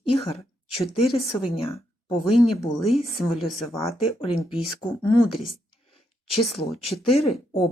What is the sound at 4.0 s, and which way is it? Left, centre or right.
Speech, centre.